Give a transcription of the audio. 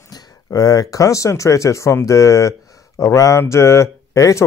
Concentrated from the around 8